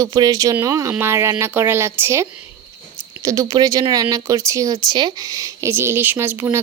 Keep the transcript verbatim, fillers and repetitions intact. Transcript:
দুপুরের জন্য আমার রান্না করা লাগছে। তো দুপুরের জন্য রান্না করছি হচ্ছে এই যে ইলিশ মাছ ভুনা।